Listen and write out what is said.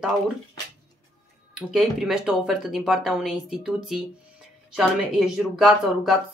Taur. Ok, primești o ofertă din partea unei instituții și anume ești rugat sau rugat.